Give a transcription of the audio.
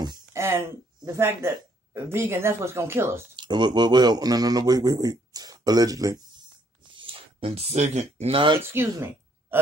And the fact that vegan, that's what's going to kill us. Well, no, wait. Allegedly. And second, not... Excuse me.